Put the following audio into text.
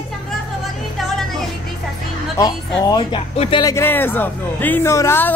Chambroso, vos dijiste hola, Nayeli, te hice así, no te hice así. Oiga, ¿usted le cree eso? Ignorado.